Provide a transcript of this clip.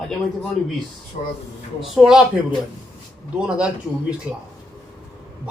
माझ्या माहितीप्रमाणे 16 फेब्रुवारी 2024ला.